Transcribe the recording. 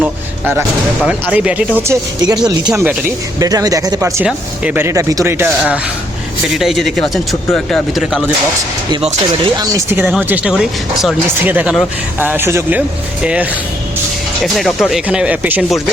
রাখতে পাবেন। আর এই ব্যাটারিটা হচ্ছে, এই গাড়িটা lithium battery. Battery আমি দেখাতে পারছি না। এই ব্যাটারিটা ভিতরে, এটা ব্যাটারিটা এই যে দেখতে পাচ্ছেন, ছোট্ট একটা ভিতরে কালো যে বক্স, এই বক্সটা ব্যাটারি। আমি নিচ থেকে দেখানোর চেষ্টা করি, সরি, নিচ থেকে দেখানোর সুযোগ নেই। এখানে ডক্টর, এখানে পেশেন্ট বসবে।